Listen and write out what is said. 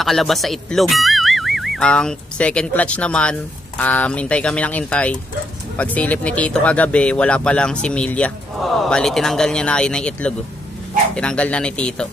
Nakalabas sa itlog. Ang second clutch naman, intay kami ng intay. Pagsilip ni Tito kagabi, wala pa lang si Milia. Bali, tinanggal niya na ayun ang itlog. Oh. Tinanggal na ni Tito.